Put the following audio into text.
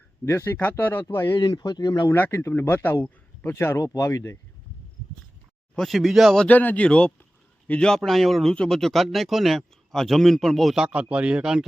દેશી ખાતર અથવા એડીની ફોતરી હમણાં હું નાખીને તમને બતાવું, પછી આ રોપ વાવી દઈ. પછી બીજા વધે ને જે રોપ, એ જો આપણે અહીંયા ઓલો ડૂચો બધો કાઢી નાખ્યો ને, આ જમીન પણ બહુ તાકાતવાળી છે, કારણ કે.